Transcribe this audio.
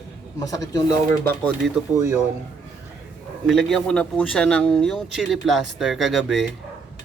Masakit yung lower back ko, dito po yon. Nilagyan ko na po siya ng yung chili plaster kagabi.